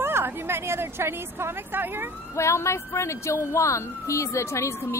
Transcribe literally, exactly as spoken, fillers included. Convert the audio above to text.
Wow, have you met any other Chinese comics out here? Well, my friend Joe Wang, he is a Chinese comedian.